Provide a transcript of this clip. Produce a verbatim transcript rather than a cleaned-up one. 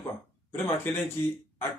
Quoi. Vraiment ke lenki.